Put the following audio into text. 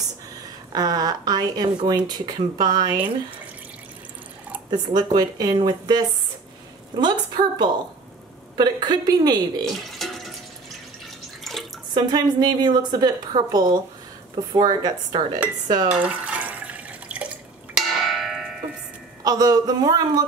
I am going to combine this liquid in with this. It looks purple, but it could be navy. Sometimes navy looks a bit purple before it got started. So, oops. Although the more I'm looking